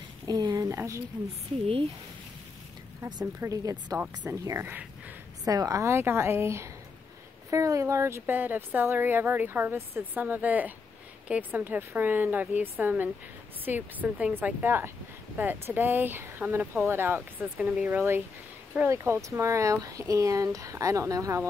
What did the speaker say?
And as you can see, I have some pretty good stalks in here. So I got a fairly large bed of celery. I've already harvested some of it, gave some to a friend. I've used some in soups and things like that. But today I'm going to pull it out because it's going to be really, really cold tomorrow, and I don't know how well